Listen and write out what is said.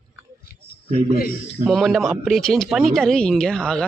Momentum அப்படியே change பண்ணிட்டாரு இங்கே ஆகா.